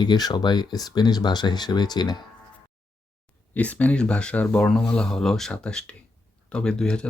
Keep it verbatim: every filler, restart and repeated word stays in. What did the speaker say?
সবাই স্প্যানিশ ভাষা হিসেবে চিনে। স্প্যানিশ ভাষার বর্ণমালা হল সাতাশটি, তবে দুই হাজার।